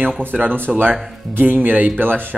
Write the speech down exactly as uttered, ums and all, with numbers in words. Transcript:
É considerado um celular gamer aí pela Xiaomi.